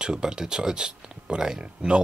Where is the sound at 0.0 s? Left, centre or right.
Centre.